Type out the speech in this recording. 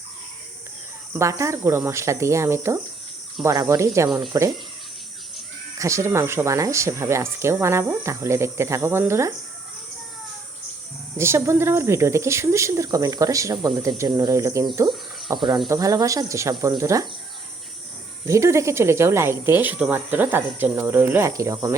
Butter গুঁড়ো মশলা দিয়ে আমি তো বরাবরই যেমন করে খাসির মাংস বানাই সেভাবে আজকেও বানাবো। তাহলে দেখতে থাকো বন্ধুরা। যেসব বন্ধুরা আমার ভিডিও দেখে সুন্দর সুন্দর কমেন্ট করে সেসব বন্ধুদের জন্য রইল কিন্তু অফুরন্ত ভালোবাসা। যেসব বন্ধুরা ভিডিও দেখে চলে যাও লাইক দিয়ে, শুধুমাত্র তাদের জন্য রইল একই রকমের।